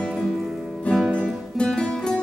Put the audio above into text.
(no speech)